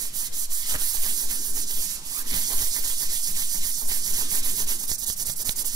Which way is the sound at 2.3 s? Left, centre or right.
Right.